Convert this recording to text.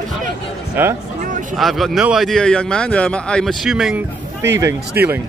Huh? I've got no idea, young man. I'm assuming thieving, stealing.